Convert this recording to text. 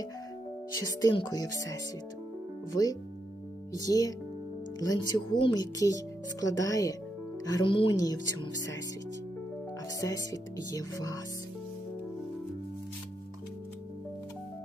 Частинкою Всесвіту. Ви є ланцюгом, який складає гармонію в цьому Всесвіті, а Всесвіт є в вас.